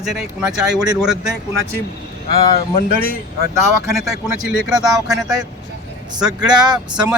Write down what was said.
आजारी आहे, कुणाचे आई वडील वृद्ध आहे, कुणाची मंडळी दवाखान्यात आहे, कुणाची लेकरं दवाखान्यात आहेत. सगळ्या समस्या.